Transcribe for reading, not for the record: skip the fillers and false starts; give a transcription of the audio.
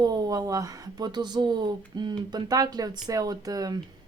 По тузу пентаклів це от.